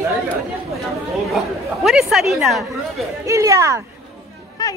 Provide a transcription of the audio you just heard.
Where is Sarina? Ilya! Hi.